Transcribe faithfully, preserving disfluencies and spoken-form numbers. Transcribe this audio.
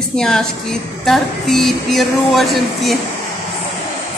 Вкусняшки, торты, пироженки.